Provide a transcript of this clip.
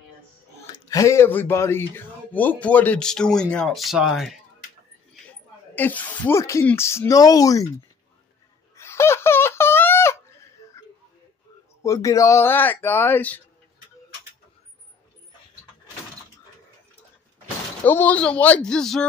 Hey everybody, look what it's doing outside. It's freaking snowing. Look at all that, guys. It wasn't like this.